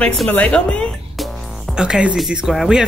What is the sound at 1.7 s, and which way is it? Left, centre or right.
Speech, centre.